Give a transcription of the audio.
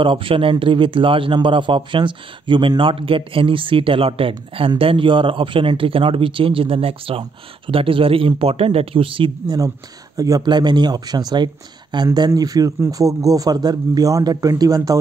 Option entry with large number of options, you may not get any seat allotted, and then your option entry cannot be changed in the next round. So that is very important that you see, you apply many options, right? And then if you can go further beyond that 21,000.